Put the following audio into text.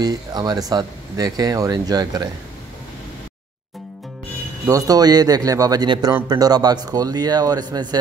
हमारे साथ देखें और एंजॉय करें। दोस्तों ये देख लें, बाबा जी ने पिंडोरा बॉक्स खोल दिया है और इसमें से